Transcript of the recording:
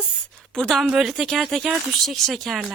Buradan böyle teker teker düşecek şekerler.